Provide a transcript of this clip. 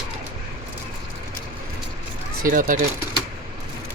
ছিঁড়া থাকে।